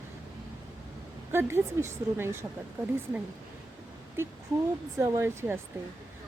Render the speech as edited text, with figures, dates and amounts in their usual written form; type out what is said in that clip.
कधीच विसरू नाही शकत, कधीच नाही. ती खूप जवळची असते.